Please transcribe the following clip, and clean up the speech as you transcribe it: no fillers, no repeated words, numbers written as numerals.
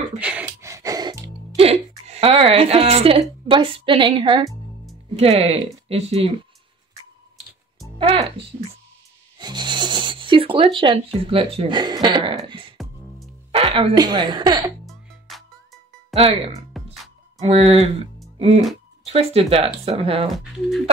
Alright. I fixed it by spinning her. Okay, is she... Ah, she's glitching. She's glitching. Alright. Ah, I was in the way. Okay. We've twisted that somehow.